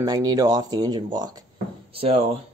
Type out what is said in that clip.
Magneto off the engine block. So.